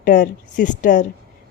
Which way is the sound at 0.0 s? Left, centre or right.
Left.